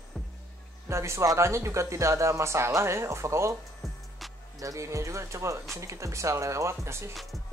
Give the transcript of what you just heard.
Dari suaranya juga tidak ada masalah ya overall. Dari ini juga coba di sini kita bisa lewat nggak sih?